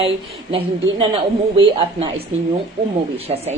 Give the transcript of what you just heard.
Na hindi na umuwi at nais ninyong umuwi siya sa